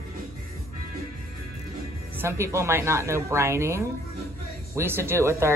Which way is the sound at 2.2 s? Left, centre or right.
Centre.